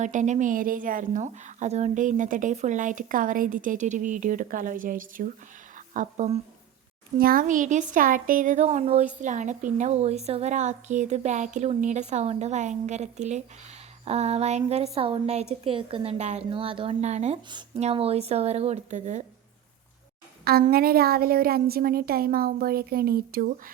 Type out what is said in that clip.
ഏട്ടന്റെ മാരേജ് ആയിരുന്നു. അതുകൊണ്ട് ഇന്നത്തെ ഡേ ഫുള്ളായിട്ട് കവർ ചെയ്തിട്ടായിട്ടൊരു വീഡിയോ എടുക്കാമല്ലോ വിചാരിച്ചു. അപ്പം ഞാൻ വീഡിയോ സ്റ്റാർട്ട് ചെയ്തത് ഓൺ വോയിസിലാണ്. പിന്നെ വോയിസ് ഓവർ ആക്കിയത് ബാക്കിൽ ഉണ്ണിയുടെ സൗണ്ട് ഭയങ്കര സൗണ്ടായിട്ട് കേൾക്കുന്നുണ്ടായിരുന്നു. അതുകൊണ്ടാണ് ഞാൻ വോയിസ് ഓവർ കൊടുത്തത്. അങ്ങനെ രാവിലെ ഒരു 5 മണി ടൈം ആകുമ്പോഴേക്ക് എണീറ്റു.